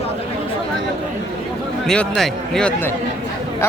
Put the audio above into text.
নিয়ত নাই, নিয়ত নাই।